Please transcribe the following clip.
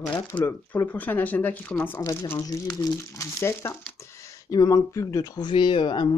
Voilà, pour le prochain agenda qui commence, on va dire, en juillet 2017. Il me manque plus que de trouver un